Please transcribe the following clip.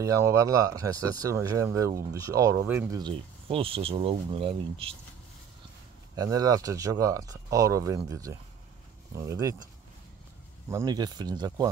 Vogliamo parlare, stazione 111, oro 23, fosse solo una la vincita. E nell'altra giocata, oro 23. Lo vedete? Ma mica è finita qua.